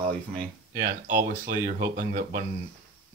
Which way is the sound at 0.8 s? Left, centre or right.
Right.